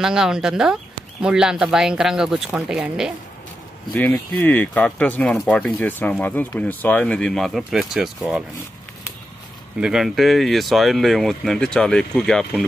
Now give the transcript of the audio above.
అందంగా ఉంటుందో ముళ్ళు అంత భయంకరంగా గుచ్చుకుంటాయండి. దీనికి కాక్టస్ని మనం పాటింగ్ చేసినా మాత్రం కొంచెం సాయిల్ని దీన్ని మాత్రం ప్రెస్ చేసుకోవాలండి. ఎందుకంటే ఈ సాయిల్లో ఏమవుతుందంటే చాలా ఎక్కువ గ్యాప్ ఉండి.